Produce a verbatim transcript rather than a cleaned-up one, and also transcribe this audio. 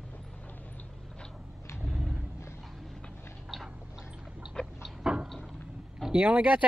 You only got that.